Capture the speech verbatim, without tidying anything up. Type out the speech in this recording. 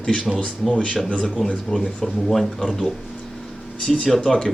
Політичного становища незаконних збройних формувань ОРДО. Всі ці атаки.